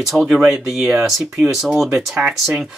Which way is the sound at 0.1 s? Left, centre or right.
Left.